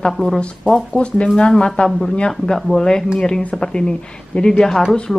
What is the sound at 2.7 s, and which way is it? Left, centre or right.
A woman's voice, left.